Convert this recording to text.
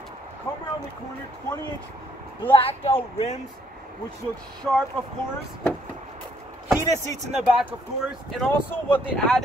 Come around the corner, 20-inch blacked out rims, which look sharp, of course. Heated seats in the back, of course, and also what they added.